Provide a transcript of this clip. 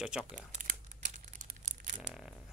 Cocok ya. Nah.